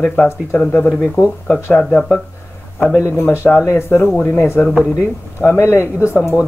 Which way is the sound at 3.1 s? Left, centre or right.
Left.